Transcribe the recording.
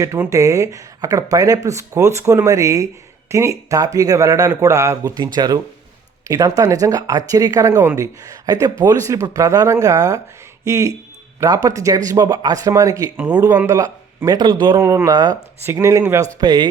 చెట్టు ఉంటే అక్కడ పైనాపిల్స్ కోసుకొని మరీ తిని తాపీగా వెళ్ళడానికి కూడా గుర్తించారు. ఇదంతా నిజంగా ఆశ్చర్యకరంగా ఉంది. అయితే పోలీసులు ఇప్పుడు ప్రధానంగా ఈ రాపర్తి జగదీష్ బాబు ఆశ్రమానికి 300 మీటర్ల దూరంలో ఉన్న సిగ్నలింగ్ వ్యవస్థపై.